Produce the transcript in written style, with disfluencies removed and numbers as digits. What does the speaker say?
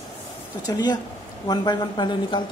तो चलिए one by one पहले निकालते।